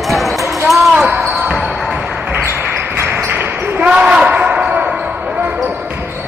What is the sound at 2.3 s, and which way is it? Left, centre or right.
Basketball bounce, right.